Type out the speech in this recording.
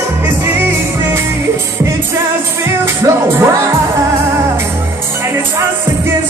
It's easy, it just feels so right. And it's us against.